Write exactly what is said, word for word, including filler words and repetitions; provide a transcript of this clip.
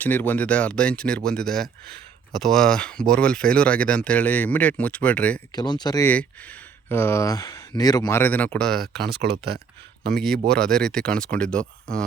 ನೀರು ಬಂದಿದೆ, ಅರ್ಧ ಇಂಚ್ ನೀರು ಬಂದಿದೆ ಅಥವಾ ಬೋರ್ವೆಲ್ ಫೇಲ್ಯೂರ್ ಆಗಿದೆ ಅಂತೇಳಿ ಇಮಿಡಿಯೇಟ್ ಮುಚ್ಚಬೇಡ್ರಿ. ಕೆಲವೊಂದು ಸಾರಿ ಆ, ನೀರು ಮಾರನೇ ದಿನ ಕೂಡ ಕಾಣಿಸ್ಕೊಳ್ಳುತ್ತೆ. ನಮಗೆ ಈ ಬೋರ್ ಅದೇ ರೀತಿ ಕಾಣಿಸ್ಕೊಂಡಿದ್ದು.